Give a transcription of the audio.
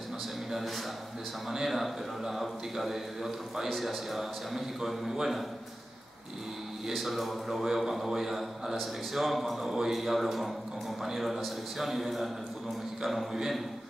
No se mira de esa manera, pero la óptica de otros países hacia México es muy buena. Y eso lo veo cuando voy a la selección, cuando voy y hablo con compañeros de la selección y ven al fútbol mexicano muy bien.